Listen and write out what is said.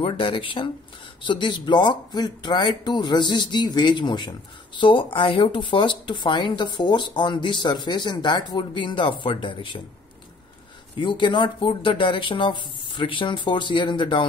Direction. So this block will try to resist the wedge motion. So I have to first to find the force on this surface, and that would be in the upward direction. You cannot put the direction of friction force here in the down.